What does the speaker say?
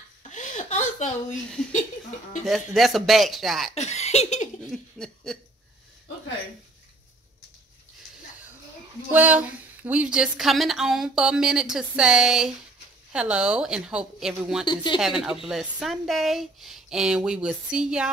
I'm so weak. Uh-uh. That's a back shot. Okay. You want another Well, one? we've just coming on for a minute to say hello and hope everyone is having a blessed Sunday. And we will see y'all.